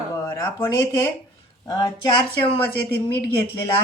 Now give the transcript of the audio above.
बरं, आपण येथे 4 चम्मच येथे मीठ घेतलेलं आहे.